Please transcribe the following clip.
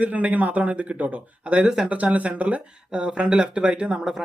ചെയ്തിട്ടുണ്ടെങ്കിൽ മാത്രമാണ് ഇത് കിട്ടും കേട്ടോ. അതായത് സെൻട്രൽ ചാനൽ സെന്ററിൽ front left right നമ്മുടെ.